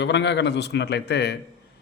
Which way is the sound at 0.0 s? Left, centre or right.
Left.